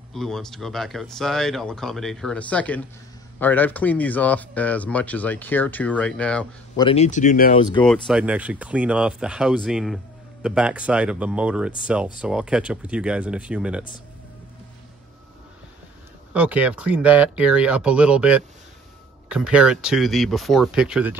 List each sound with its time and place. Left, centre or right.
0.1 s speech: centre
6.8 s speech: left
7.5 s speech: centre
7.8 s speech: centre
16.3 s speech: centre